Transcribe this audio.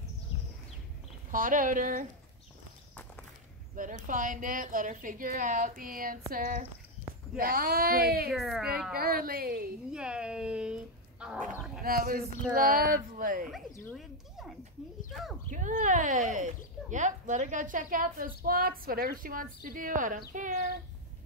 Hot odor. Let her find it. Let her figure out the answer. Yes, nice. Good girl. Good girly. Yay. Oh, that was super. Lovely. I'm going to do it again. Here you go. Good. Yep. Let her go check out those blocks. Whatever she wants to do, I don't care.